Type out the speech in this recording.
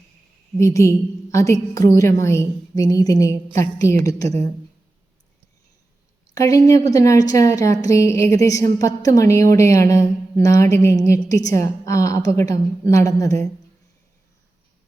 വിധി അതിക്രൂരമായി വിനീതിനെ തട്ടിയെടുത്തത്. കഴിഞ്ഞ ബുധനാഴ്ച രാത്രി ഏകദേശം 10 മണിയോടെയാണ് നാടിനെ ഞെട്ടിച്ച ആ അപകടം നടന്നത്.